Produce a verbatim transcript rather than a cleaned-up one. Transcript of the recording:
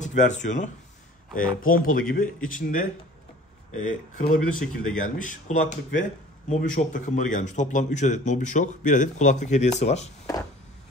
Versiyonu e, pompalı gibi içinde e, kırılabilir şekilde gelmiş. Kulaklık ve mobil şok takımları gelmiş. Toplam üç adet mobil şok, bir adet kulaklık hediyesi var.